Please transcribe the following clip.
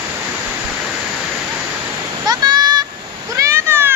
Baba, buraya bak.